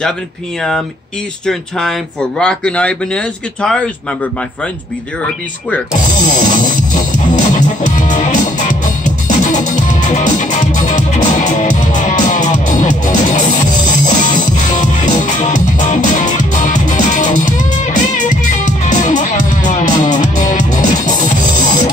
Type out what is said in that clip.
7 p.m. Eastern Time for Rockin' Ibanez Guitars. Remember, my friends, be there or be square.